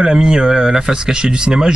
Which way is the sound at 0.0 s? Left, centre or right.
Centre.